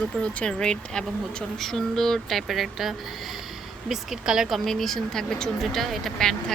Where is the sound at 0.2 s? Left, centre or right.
Centre.